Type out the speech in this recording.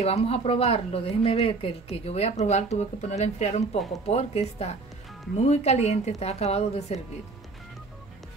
Vamos a probarlo. Déjenme ver que el que yo voy a probar tuve que ponerlo a enfriar un poco porque está muy caliente, está acabado de servir.